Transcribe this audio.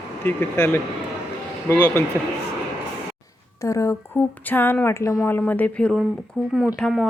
ठीक आहे, चालेल, बघू आपण, चल. तर खूप छान वाटलं मॉलमध्ये फिरून. खूप मोठा मॉल.